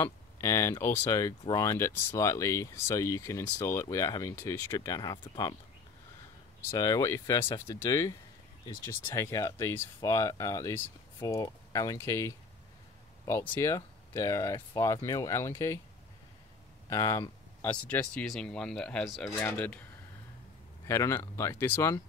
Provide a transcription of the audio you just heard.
And also grind it slightly so you can install it without having to strip down half the pump. So what you first have to do is just take out these four Allen key bolts here. They're a 5mm Allen key. I suggest using one that has a rounded head on it, like this one.